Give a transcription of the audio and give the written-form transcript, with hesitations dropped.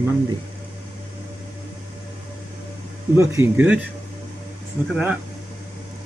Monday. Looking good. Look at that.